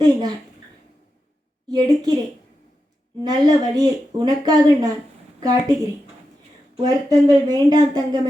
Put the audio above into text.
நான் எடுக்கிறேன். நல்ல வழியை உனக்காக நான் காட்டுகிறேன். வருத்தங்கள் வேண்டாம் தங்கமே.